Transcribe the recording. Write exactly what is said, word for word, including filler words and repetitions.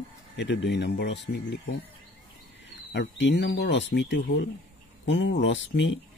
এইটো দুই নম্বৰ ৰশ্মি বুলি কওঁ। আৰু তিনি নম্বৰ ৰশ্মিটো হ'ল কোনো ৰশ্মি।